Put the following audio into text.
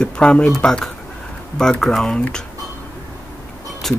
The primary background to